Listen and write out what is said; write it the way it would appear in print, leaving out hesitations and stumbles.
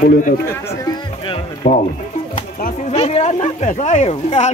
Boleta. Paulo. Tarcísio vai virar na peça, aí eu.